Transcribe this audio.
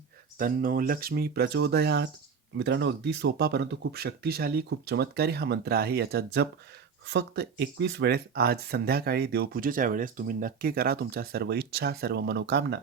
तन्नो लक्ष्मी प्रचोदयात. मित्रांनो, अगदी सोपा परंतु खूप शक्तिशाली, खूप चमत्कारी हा मंत्र आहे. याचा जप फक्त 21 वेळेस आज संध्याकाळी देवपूजेच्या वेळेस तुम्ही नक्की करा. तुमच्या सर्व इच्छा, सर्व मनोकामना.